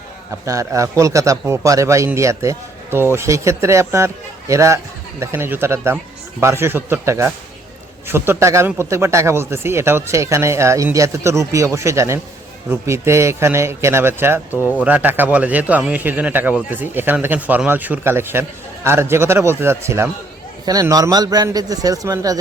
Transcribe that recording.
আপনার কলকাতা প্রপারে বা ইন্ডিয়াতে। তো সেই ক্ষেত্রে আপনার এরা দেখেন এই জুতাটার দাম 1270 টাকা। 70 টাকা আমি প্রত্যেকবার টাকা বলতেছি, এটা হচ্ছে এখানে ইন্ডিয়াতে তো রুপি অবশ্যই জানেন, রুপিতে এখানে কেনা বেচা, তো ওরা টাকা বলে যেহেতু আমিও সেই জন্য টাকা বলতেছি। এখানে দেখেন ফর্মাল শুর কালেকশন। আর যে কথাটা বলতে যাচ্ছিলাম, এখানে নর্মাল ব্র্যান্ডের যে সেলসম্যানরা।